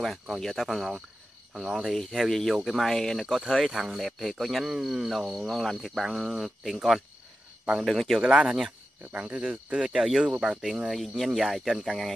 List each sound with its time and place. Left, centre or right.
0.0 s speech: centre
8.2 s speech: centre
9.9 s speech: centre